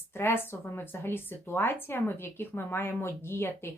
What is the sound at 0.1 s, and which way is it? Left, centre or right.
Speech, left.